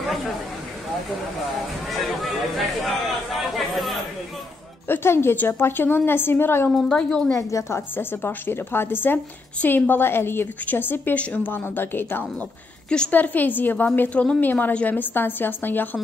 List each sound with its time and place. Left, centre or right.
1.9 s speech: centre
4.8 s a woman's voice: left
6.7 s a woman's voice: centre
7.3 s a woman's voice: left; by 11.5 s centre
11.5 s a woman's voice: left